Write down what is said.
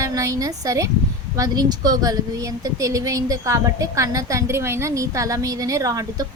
సరే వదిలించుకోగలదు. ఎంత తెలివైందో కాబట్టే కన్న తండ్రివైన నీ తలమీదనే రాడ్డుతో.